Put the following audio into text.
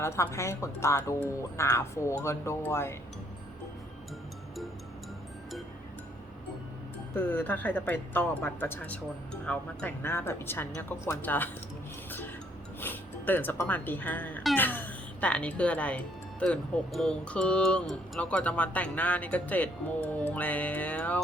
แล้วทำให้ขนตาดูหนาฟูขึ้นด้วย คือถ้าใครจะไปต่อบัตรประชาชน เอามาแต่งหน้าแบบอีฉันเนี่ยก็ควรจะ ตื่นสักประมาณตี 5แต่อันนี้คืออะไร ตื่น6:30แล้วก็จะมาแต่งหน้านี่ก็7 โมงแล้ว